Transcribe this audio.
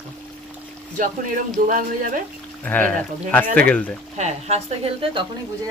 যখন এরকম দুভাগ হয়ে যাবে, হ্যাঁ, দেখো ভেঙে গেল। হাসতে খেলতে। হ্যাঁ, হাসতে খেলতে তখনই বুঝে।